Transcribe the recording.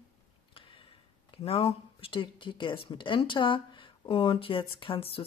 Genau, bestätige es mit Enter. Und jetzt kannst du